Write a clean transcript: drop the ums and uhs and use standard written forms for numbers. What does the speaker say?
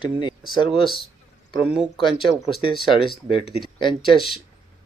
टीमने सर्व प्रमुखांच्या उपस्थितीत शाळेस भेट दिली. यांच्या.